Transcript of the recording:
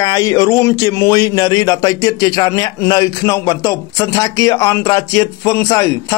កាយរួមជាមួយនារីដទៃទៀតជាច្រើនអ្នកនៅក្នុងបន្ទប់សណ្ឋាគារអន្តរជាតិហ្វឹងសៅ។